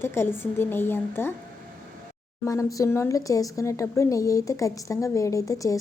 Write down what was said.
కలిసింది నెయ్యి అంతా. మనం సున్నుండలు చేసుకునేటప్పుడు నెయ్యి అయితే ఖచ్చితంగా వేడైతే.